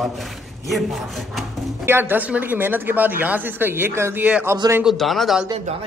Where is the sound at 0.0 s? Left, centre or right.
Centre.